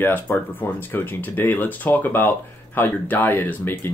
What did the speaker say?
Gaspard Performance Coaching. Today, let's talk about how your diet is making